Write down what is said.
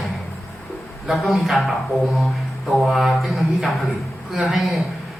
แล้วก็มีการปรับปรุงตัวเทคโนโลยีการผลิตเพื่อให้